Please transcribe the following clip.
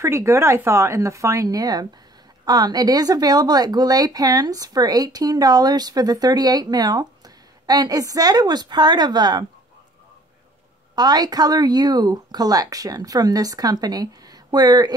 Pretty good, I thought, in the fine nib. It is available at Goulet Pens for $18 for the 38 mil. And it said it was part of a I Color You collection from this company, where